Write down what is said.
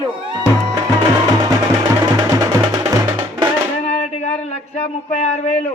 ఇంద్రసేనారెడ్డి గారు 1,36,000.